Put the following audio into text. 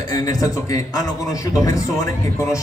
Nel senso che hanno conosciuto persone che conoscevano.